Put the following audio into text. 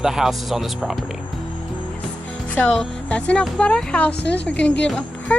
The houses on this property. So that's enough about our houses. We're going to give a